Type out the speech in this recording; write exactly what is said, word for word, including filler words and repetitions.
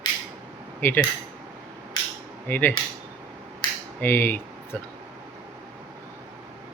এইটা, এইটা, এই তো।